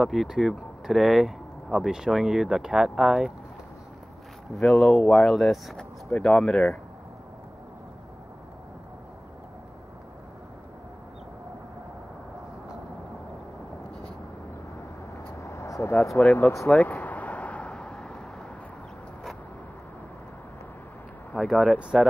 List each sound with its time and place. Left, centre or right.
0.0 s speech: centre
4.6 s speech: centre
15.3 s vehicle: left
16.2 s speech: centre
16.7 s a sound: centre
21.4 s speech: centre